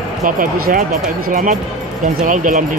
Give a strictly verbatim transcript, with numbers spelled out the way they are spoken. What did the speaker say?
Bapak Ibu sehat, Bapak Ibu selamat, dan selalu dalam